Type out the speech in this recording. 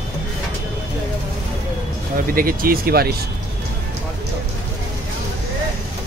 और अभी देखिए चीज़ की बारिश।